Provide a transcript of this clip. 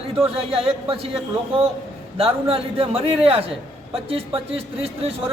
લીધો છે. અહીંયા એક પછી એક લોકો દારૂના લીધે મરી રહ્યા છે. 25 25, 30 30 વર્ષ.